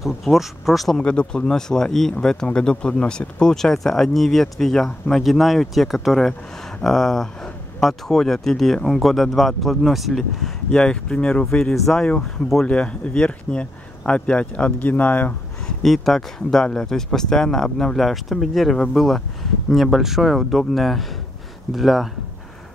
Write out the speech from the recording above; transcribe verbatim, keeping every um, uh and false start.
В прошлом году плодоносило и в этом году плодоносит. Получается, одни ветви я нагинаю, те, которые э, отходят или года два отплодоносили, я их, к примеру, вырезаю, более верхние опять отгинаю и так далее. То есть постоянно обновляю, чтобы дерево было небольшое, удобное для